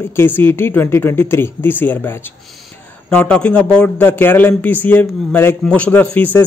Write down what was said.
KCET 2023, this year batch. Now talking about the KRLMPCA, like most of the fees